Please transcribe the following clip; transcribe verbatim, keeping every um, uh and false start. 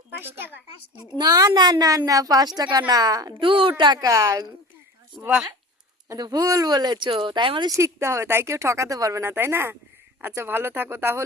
না না না না, পাঁচ টাকা না, দু টাকা। বাহ, ভুল বলেছো, তাই আমাদের শিখতে হবে, তাই কেউ ঠকাতে পারবে না, তাই না? আচ্ছা, ভালো থাকো তাহলে।